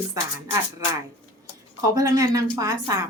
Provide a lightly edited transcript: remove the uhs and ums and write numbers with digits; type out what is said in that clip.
สารอะไร ขอพลังงานนางฟ้าสาม